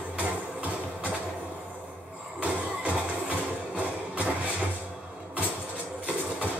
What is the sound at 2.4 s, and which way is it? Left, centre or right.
Music, right.